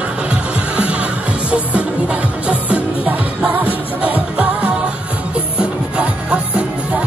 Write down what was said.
싫습니다. 좋습니다. 말 좀 해봐. 있습니까? 없습니까?